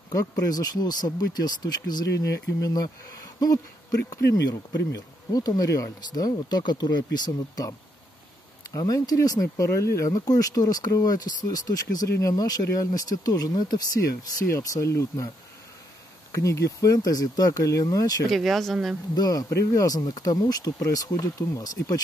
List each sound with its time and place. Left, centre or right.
0.1 s speech: left
4.1 s speech: left
8.7 s speech: left
14.5 s speech: left
16.4 s speech: left
18.3 s speech: centre
19.1 s speech: left